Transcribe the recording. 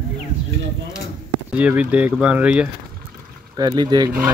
जी अभी देग बन रही है, पहली देग बनाई।